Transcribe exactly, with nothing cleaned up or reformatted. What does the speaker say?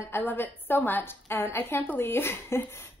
I love it so much, and I can't believe